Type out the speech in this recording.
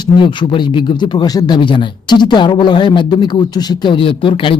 নিয়োগ সুপারিশ বিজ্ঞপ্তি প্রকাশের দাবি জানায়। চিঠিতে আরও বলা হয়, মাধ্যমিক ও উচ্চ শিক্ষা অধিদপ্তর।